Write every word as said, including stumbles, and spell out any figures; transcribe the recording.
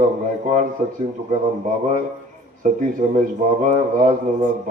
Gaikwad, Sachin Tukaram Babar, Satish Ramesh Babar, Raj Navnath.